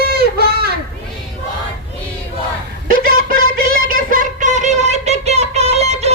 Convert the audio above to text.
Want. Bijapur ಜಿಲ್ಲೆಗೆ ಸರ್ಕಾರಿ ವೈದ್ಯಕೀಯ ಕಾಲೇಜು.